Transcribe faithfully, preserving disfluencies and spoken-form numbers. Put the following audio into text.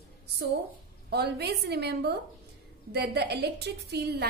So always remember that the electric field